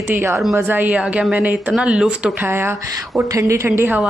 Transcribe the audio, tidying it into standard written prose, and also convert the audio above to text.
थी यार, मज़ा ही आ गया। मैंने इतना लुत्फ़ उठाया और ठंडी ठंडी हवा।